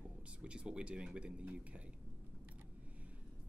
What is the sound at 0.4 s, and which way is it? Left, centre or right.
Speech, centre.